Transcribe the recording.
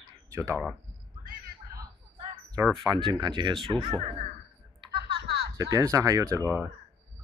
就到了。这儿环境看起很舒服，这边上还有这个。